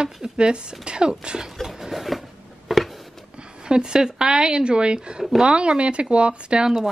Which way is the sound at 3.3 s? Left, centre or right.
Right.